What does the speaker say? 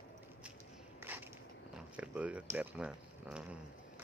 Cây bưởi rất đẹp mà. Đó.